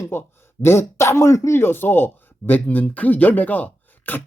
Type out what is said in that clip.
내 땀을 흘려서 맺는 그 열매가.